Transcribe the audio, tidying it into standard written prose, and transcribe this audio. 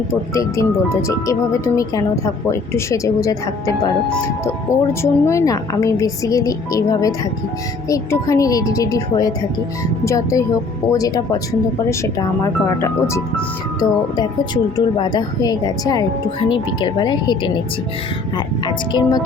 প্রত্যেক দিন বলতো যে এভাবে তুমি কেন থাকো, একটু সেজে গুজে থাকতে পারো। তো ওর জন্যই না আমি বেসিক্যালি এভাবে থাকি, একটুখানি রেডি রেডি হয়ে থাকি। যতই হোক ও যেটা পছন্দ করে সেটা আমার করাটা উচিত। তো দেখো চুল টুল বাঁধা হয়ে গেছে, আর একটুখানি বিকেলবেলায় হেঁটে নিচ্ছি। আর আজকের মতো।